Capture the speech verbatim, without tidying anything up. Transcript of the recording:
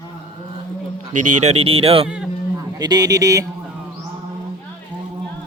ดีๆเด้อดีๆเด้อ ดีๆดีๆ